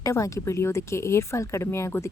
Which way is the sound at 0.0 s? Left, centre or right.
Left.